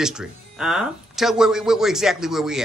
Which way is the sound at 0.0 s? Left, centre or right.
Centre.